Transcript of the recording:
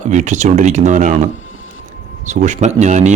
വീക്ഷിച്ചുകൊണ്ടിരിക്കുന്നവനാണ്. സൂക്ഷ്മജ്ഞാനി.